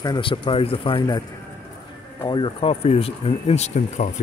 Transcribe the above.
Kind of surprised to find that all your coffee is an instant coffee.